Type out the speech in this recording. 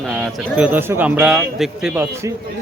আচ্ছা প্রিয় দর্শক, আমরা দেখতে পাচ্ছি।